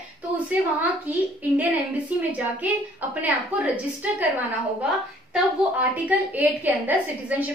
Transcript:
तो उसे वहां की इंडियन एम्बेसी में जाके अपने आप को रजिस्टर करवाना होगा, तब वो आर्टिकल 8 के अंदर सिटीजनशिप।